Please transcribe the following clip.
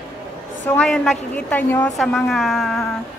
So ngayon makikita nyo sa mga